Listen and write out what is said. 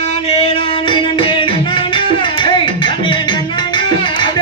நானே நானே நன்னே நன்னானா. ஏய். நன்னே நன்னானா.